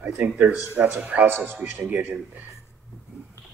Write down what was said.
I think that's a process we should engage in.